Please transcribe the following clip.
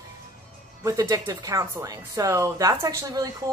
with addictive counseling. So that's actually really cool.